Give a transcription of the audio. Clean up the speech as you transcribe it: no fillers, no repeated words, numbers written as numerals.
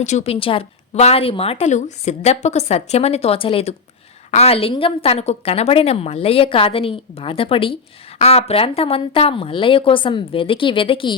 చూపించారు. వారి మాటలు సిద్దప్పకు సత్యమని తోచలేదు. ఆ లింగం తనకు కనబడిన మల్లయ్య కాదని బాధపడి ఆ ప్రాంతమంతా మల్లయ్య కోసం వెదికి వెదకి.